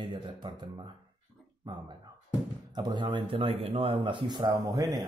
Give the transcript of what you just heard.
Media, tres partes más, más o menos. Aproximadamente no es una cifra homogénea.